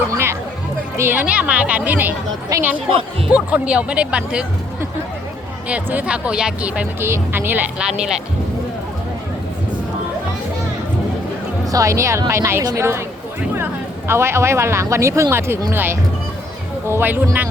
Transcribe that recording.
งเนี่ย ดีนะเนี่ยมากันที่ไหน ไม่งั้นพูดคนเดียวไม่ได้บันทึก เนี่ยซื้อทาโกยากิไปเมื่อกี้ อันนี้แหละ ร้านนี้แหละ ซอยนี้ไปไหนก็ไม่รู้ เอาไว้วันหลัง วันนี้เพิ่งมาถึงเหนื่อย โอ้วัยรุ่นนั่ง